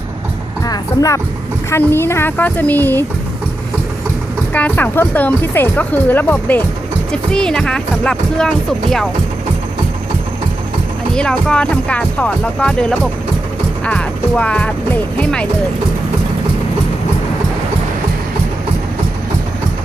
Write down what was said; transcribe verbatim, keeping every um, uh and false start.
อ่าสำหรับคันนี้นะคะก็จะมี การสั่งเพิ่มเติมพิเศษก็คือระบบเบรกจิฟฟี่นะคะสำหรับเครื่องสูบเดี่ยว อันนี้เราก็ทำการถอดแล้วก็เดินระบบ ตัวเบรกให้ใหม่เลย